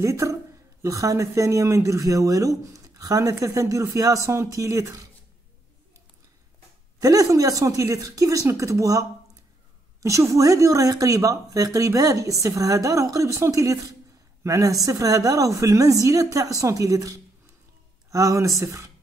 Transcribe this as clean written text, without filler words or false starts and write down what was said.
لتر. الخانة الثانية ما نديرو فيها والو. الخانة الثالثة نديرو فيها سنتيلتر. 300 سنتيلتر كيفاش نكتبوها؟ نشوفوا هذه راهي قريبة، راهي قريبة، هذه الصفر هذا راهو قريب سنتيلتر، معناه الصفر هذا راهو في المنزلة تاع سنتيلتر. ها هنا الصفر.